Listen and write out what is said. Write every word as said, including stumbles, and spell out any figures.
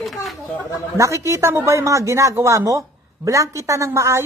Nakikita mo ba yung mga ginagawa mo? Blank kita ng maayos.